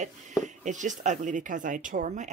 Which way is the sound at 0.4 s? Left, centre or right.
Right.